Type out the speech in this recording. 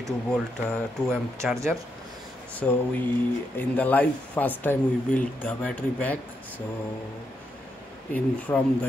Volt 2 amp charger. So we in the life first time we built the battery pack. So in from the